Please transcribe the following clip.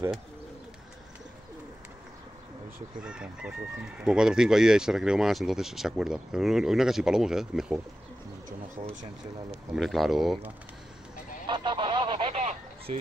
¿Eh? Ahí se quedó con 4 o 5. Con 4 o 5 ahí se recreó más, entonces se acuerda. Pero hoy no hay casi palomos, ¿eh? Mejor. Mucho mejor se encela los Hombre, claro. Sí.